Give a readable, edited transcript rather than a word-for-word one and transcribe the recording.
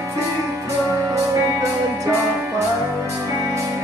ที่เธอเดินจากไป